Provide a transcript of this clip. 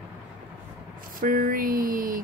Free.